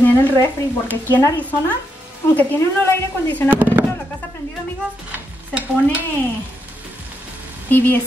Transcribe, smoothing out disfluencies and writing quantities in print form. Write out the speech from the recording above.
En el refri, porque aquí en Arizona, aunque tiene uno el aire acondicionado dentro de la casa prendido, amigos, se pone tibiecito.